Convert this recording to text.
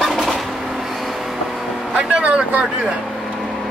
I've never heard a car do that.